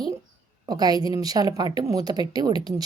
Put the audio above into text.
ఒక 5 నిమిషాల పాటు మూత పెట్టి ఉడికించు.